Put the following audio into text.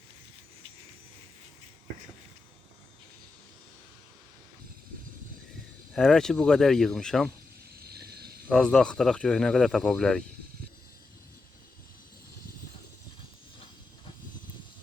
Hələ ki bu qədər yığmışam. Az da axtaraq görək nə qədər tapa bilərik.